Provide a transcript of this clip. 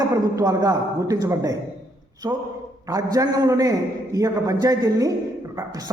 ప్రభుత్వాలుగా గుర్తించబడ్డాయి. సో రాజ్యాంగంలోనే ఈ యొక్క పంచాయతీల్ని.